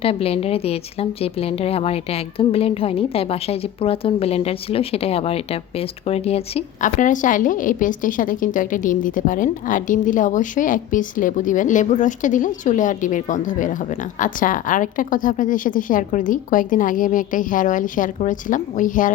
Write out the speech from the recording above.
এটা ব্লেন্ডারে দিয়েছিলাম, যে ব্লেন্ডারে আমার এটা একদম ব্লেন্ড হয়নি, তাই বাসায় যে পুরাতন ব্লেন্ডার ছিল সেটাই আবার এটা পেস্ট করে নিয়েছি। আপনারা চাইলে এই পেস্টের সাথে কিন্তু একটা ডিম দিতে পারেন, আর ডিম দিলে অবশ্যই এক পিস লেবু দিবেন। লেবুর রসটা দিলে চুলে আর ডিমের গন্ধ বের হবে না। আচ্ছা, আরেকটা কথা আপনাদের সাথে শেয়ার করে দিই। কয়েকদিন আগে আমি একটা hair oil share করেছিলাম। ওই হেয়ার